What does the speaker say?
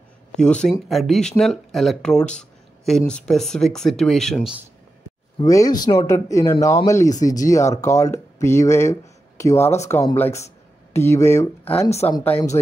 using additional electrodes in specific situations. Waves noted in a normal ECG are called P wave, QRS complex, T wave, and sometimes a